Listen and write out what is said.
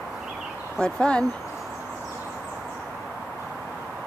What fun.